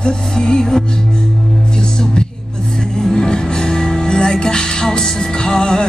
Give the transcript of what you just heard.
Feel so paper thin, like a house of cards.